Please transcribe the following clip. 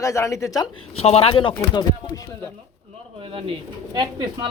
যারা নিতে চান সবার আগে নক করতে হবে, খুবই সুন্দর। নর হয়ে জানি এক পিস মাল।